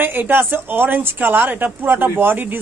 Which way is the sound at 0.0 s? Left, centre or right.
Right.